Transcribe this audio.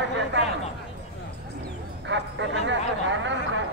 ครับ เป็นสัญญาณสถานนั้น